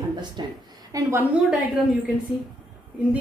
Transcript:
Understand. And one more diagram you can see in the